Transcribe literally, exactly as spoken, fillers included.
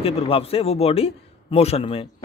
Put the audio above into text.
के प्रभाव से वो बॉडी मोशन में।